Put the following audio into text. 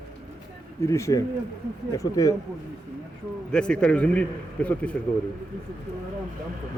І ріши. Якщо ти 10 гектарів землі, 500 тисяч доларів.